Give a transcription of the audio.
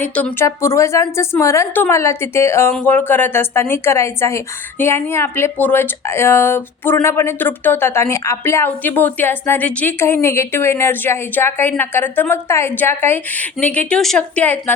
तुमच्या पूर्वजांचं स्मरण तुम्हाला तिथे अंघोळ करत असताना करायचं आहे. याने आपले पूर्वज पूर्णपणे तृप्त होतात आणि आपल्या अवतीभोवती असणारी जी काही निगेटिव्ह एनर्जी आहे, ज्या काही नकारात्मकता आहेत, ज्या काही निगेटिव्ह शक्ती आहेत ना.